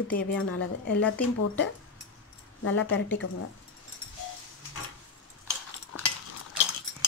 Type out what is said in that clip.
தேவையான அளவு எல்லாத்தையும் போட்டு நல்லா பெரட்டிக்கோங்க.